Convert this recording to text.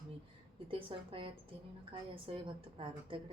जिथे स्वयंपाया तिथे नेऊ नका या सोय भक्त प्रारब्ध.